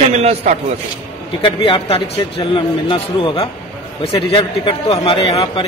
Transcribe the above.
मिलना स्टार्ट होगा sir? Ticket भी 8 तारीख से चलना मिलना शुरू होगा। वैसे रिजर्व टिकट तो हमारे यहाँ पर।